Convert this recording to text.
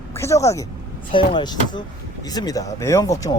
쾌적하게 사용하실 수 있습니다. 매연 걱정.